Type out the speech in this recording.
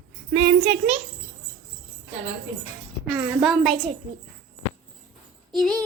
మేం చట్నీ, బొంబాయి చట్నీ. ఇది.